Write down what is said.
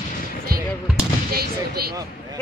Same days of the week.